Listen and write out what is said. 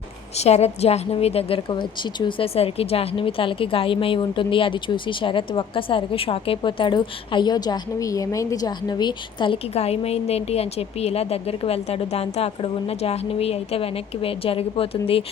శరత్ జాహ్నవి దగ్గరకు వచ్చి చూసేసరికి జాహ్నవి తలకి గాయమై ఉంటుంది. అది చూసి శరత్ ఒక్కసారిగా షాక్ అయిపోతాడు. అయ్యో జాహ్నవి, ఏమైంది జాహ్నవి, తలకి గాయమైందేంటి అని చెప్పి ఇలా దగ్గరకు వెళ్తాడు. దాంతో అక్కడ ఉన్న జాహ్నవి అయితే వెనక్కి జరిగిపోతుంది.